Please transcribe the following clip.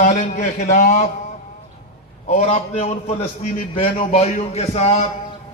के खिलाफ और अपने उन फ़लस्तीनी बहनों भाइयों के साथ।